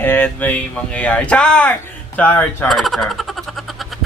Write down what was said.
And may mangyayari. Char! Char, char, char.